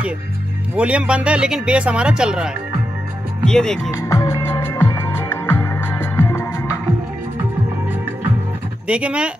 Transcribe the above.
Volume बंद है लेकिन बेस हमारा चल रहा है। ये देखिए, देखिए मैं